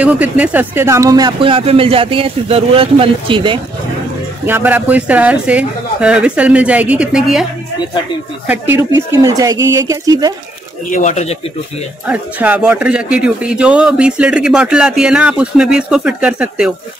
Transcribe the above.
देखो कितने सस्ते दामों में आपको यहाँ पे मिल जाती है ऐसी ज़रूरतमंद चीज़ें। यहाँ पर आपको इस तरह से विसल मिल जाएगी। कितने की है? ये 30 रुपीज़। 30 रुपीज़ की मिल जाएगी। ये क्या चीज़ है? ये वाटर जग की टूटी है। अच्छा, वाटर जग की टूटी, जो 20 लीटर की बॉटल आती है ना, आप उसमें भी इसको फिट कर सकते हो।